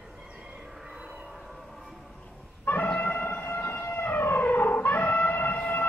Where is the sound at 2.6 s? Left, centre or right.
Left.